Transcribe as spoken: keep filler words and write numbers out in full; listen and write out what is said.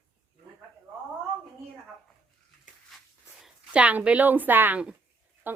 อย่างนี้ครับจะร้องอย่างนี้นะครับ จ้างไปลงสร้าง ต้อง